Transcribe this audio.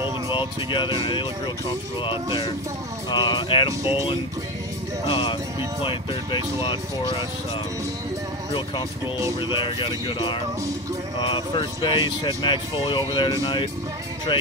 Holding well together, and they look real comfortable out there. Adam Bolin will be playing third base a lot for us. Real comfortable over there, got a good arm. First base, had Max Foley over there tonight. Trey